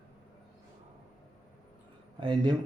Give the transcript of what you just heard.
അതിന്റെയും.